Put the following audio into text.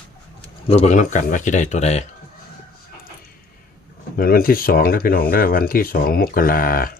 มาเบิ่งน้ำกันว่าจะได้ตัวใด เหมือนวันที่2นะพี่น้องเด้อวันที่2มกรา